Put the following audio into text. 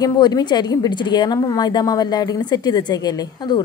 ഒരുമിച്ചായിരിക്കും പിടിച്ചിരിക്കുക, കാരണം മൈദാമാവെല്ലാമായിട്ട് ഇങ്ങനെ സെറ്റ് ചെയ്ത് വെച്ചേക്കല്ലേ, അതുകൊണ്ട്.